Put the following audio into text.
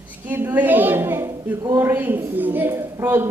Шкідливі і корисні.